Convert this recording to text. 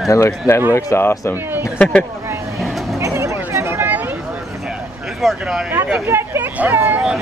That looks awesome. He's working on it. That's a good picture.